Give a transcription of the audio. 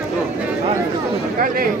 Alcalde.